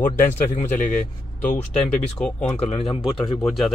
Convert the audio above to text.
बहुत dense traffic में चले गए तो उस टाइम पे भी इसको ऑन कर लेना, जब बहुत ट्रैफिक बहुत ज़्यादा।